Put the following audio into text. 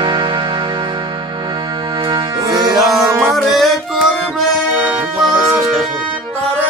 যে আমারে করবে পার তারে।